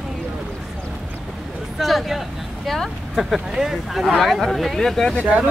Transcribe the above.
चल क्या?